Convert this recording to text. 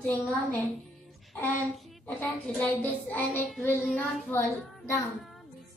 Thing on it and attach it like this, and it will not fall down.